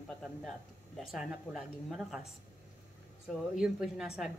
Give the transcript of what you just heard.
Patanda at sana po laging malakas. So, yun po yung sinasabi.